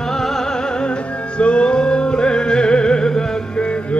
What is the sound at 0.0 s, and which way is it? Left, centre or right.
Music, centre.